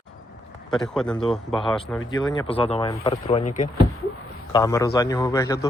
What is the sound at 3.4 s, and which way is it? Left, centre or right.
Speech, left.